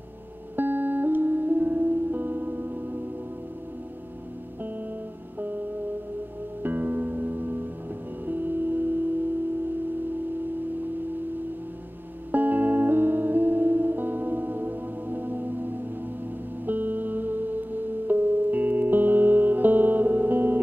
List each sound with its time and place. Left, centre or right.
0.6 s music: right
6.6 s music: right
12.3 s music: right